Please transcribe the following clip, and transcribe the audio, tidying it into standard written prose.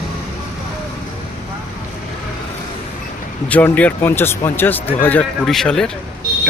John Deere 5050 2020 সালের।